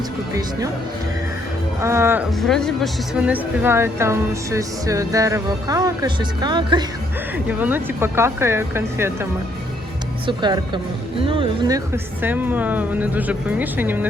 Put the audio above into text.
Пісню. Вроді би щось вони співають там щось дерево какає, щось какає, і воно типу какає конфетами, цукерками. Ну, в них з цим вони дуже помішані. В них.